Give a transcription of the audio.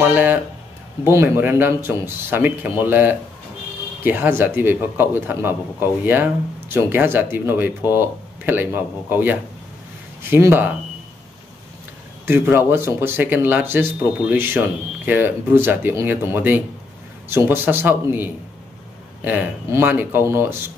Le bo memorandum chung submit khemo le keha jati bai pho kaoh ye thanngma bo pho kau ya, chung keha jati no bai pho phehlaima bo pho kau ya. Himba Tripura wo chung pho second largest population khe Bru jati ong ye tongmo dei, chung pho sasaoh ni mma ni kau no